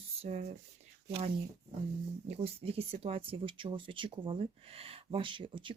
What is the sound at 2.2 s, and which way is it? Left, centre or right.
Speech, right.